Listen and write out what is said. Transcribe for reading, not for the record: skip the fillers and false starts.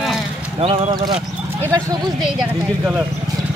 দাঁড়া দাঁড়া দাঁড়া। এবার সবুজ দে এই জায়গাটায়। কালার।